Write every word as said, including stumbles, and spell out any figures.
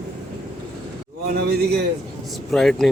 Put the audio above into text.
Sprite.